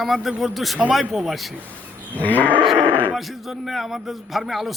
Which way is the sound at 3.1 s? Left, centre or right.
Centre.